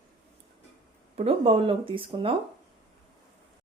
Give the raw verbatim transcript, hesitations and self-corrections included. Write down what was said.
ఇప్పుడు బౌల్లోకి తీసుకుందాం.